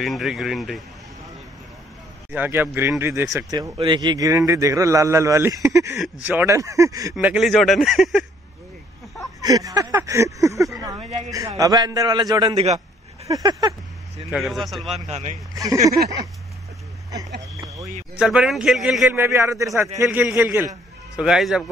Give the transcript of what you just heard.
Greenery greenery, यहाँ की आप ग्रीनरी देख सकते हो। और एक ये ग्रीनरी देख रहे हो, लाल लाल वाली जॉर्डन, नकली जॉर्डन। अबे अंदर वाला जॉर्डन दिखा। क्या कर सकते? सलमान खान है। चल परवीन खेल खेल खेल, मैं भी आ रहा हूँ तेरे साथ, खेल खेल खेल खेल। सो गाइस आपको।